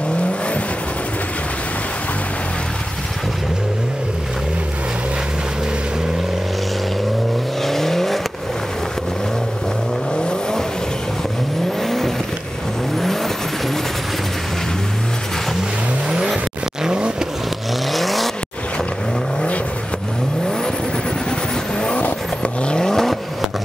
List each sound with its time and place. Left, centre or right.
7.6 s vehicle: centre
10.1 s vehicle: centre
11.8 s vehicle: centre
16.1 s vehicle: centre
17.9 s vehicle: centre
21.7 s vehicle: centre